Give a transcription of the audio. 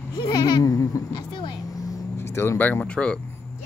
I still am. She's still in the back of my truck.